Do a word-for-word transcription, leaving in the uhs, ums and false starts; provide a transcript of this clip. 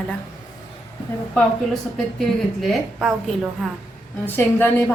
हे बघ, पाव किलो सफेद तीळ घेतले. पाव किलो, हां. शेंगदाणे.